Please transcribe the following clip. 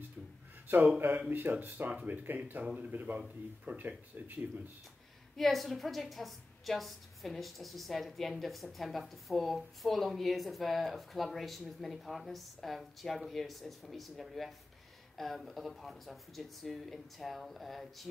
Too. So, Michelle, to start with, can you tell a little bit about the project achievements? Yeah, so the project has just finished, as you said, at the end of September after four long years of collaboration with many partners. Tiago here is from ECMWF. Other partners are Fujitsu, Intel, TU.